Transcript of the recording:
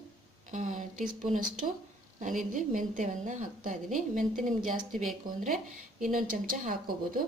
Tea ಸ್ಪೂನಷ್ಟು ನಾನಿಲ್ಲಿ ಮೆಂತ್ಯವನ್ನು ಹಾಕ್ತಾಯಿದ್ದೀನಿ. ಮೆಂತ್ಯ ನಿಮ್ಗೆ ಜಾಸ್ತಿ ಬೇಕು ಅಂದರೆ ಇನ್ನೊಂದು ಚಮಚ ಹಾಕೋಬೋದು.